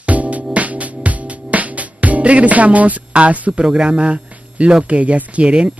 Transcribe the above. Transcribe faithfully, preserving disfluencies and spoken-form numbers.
Regresamos a su programa Lo que ellas quieren.